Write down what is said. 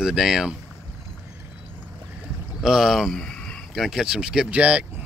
The dam. Gonna catch some skipjack.